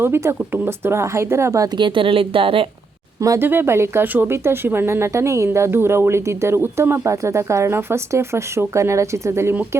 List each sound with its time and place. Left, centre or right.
0.0 s speech: right
1.7 s speech: right
3.3 s speech: right